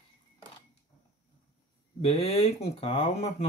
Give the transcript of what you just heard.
Bem com calma, não.